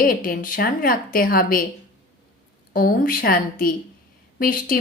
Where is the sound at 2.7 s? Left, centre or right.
Left.